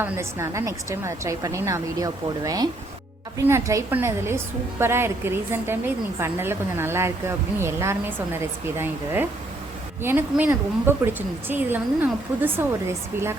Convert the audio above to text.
வந்துச்சுன்னா தான் next time அதை ட்ரை பண்ணி நான் வீடியோ போடுவேன். அப்படி நான் ட்ரை பண்ணதுலேயே சூப்பராக இருக்குது. ரீசெண்ட் டைமில் இது நீங்கள் பண்ணதில் கொஞ்சம் நல்லா இருக்குது அப்படின்னு எல்லாருமே சொன்ன ரெசிபி தான் இது. எனக்குமே எனக்கு ரொம்ப பிடிச்சிருந்துச்சு. இதில் வந்து நாங்கள் புதுசாக ஒரு ரெசிபிலாம்.